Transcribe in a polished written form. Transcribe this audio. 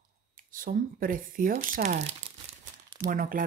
Son preciosas. Bueno, claro.